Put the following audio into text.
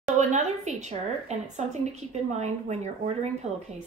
So another feature, and it's something to keep in mind when you're ordering pillowcases,